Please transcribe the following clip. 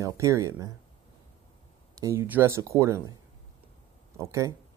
Period, man. And you dress accordingly. Okay?